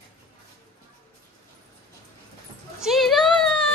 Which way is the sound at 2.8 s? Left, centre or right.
Centre.